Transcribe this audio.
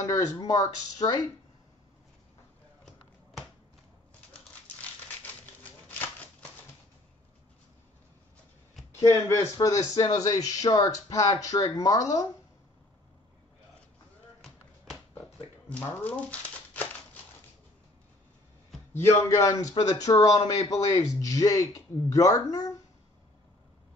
Islanders, Mark Streit. Canvas for the San Jose Sharks, Patrick Marleau. Patrick Marleau. Young Guns for the Toronto Maple Leafs, Jake Gardiner.